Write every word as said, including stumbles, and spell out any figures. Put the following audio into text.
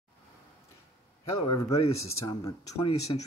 Hello everybody, this is Tom with twentieth Century.